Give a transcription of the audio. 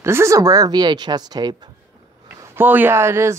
This is a rare VHS tape. Well, yeah, it is.